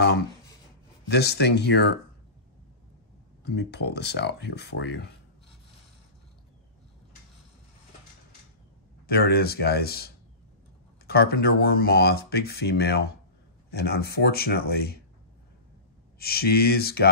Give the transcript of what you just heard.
This thing here, let me pull this out here for you. There it is, guys. Carpenterworm moth, big female. And unfortunately, she's got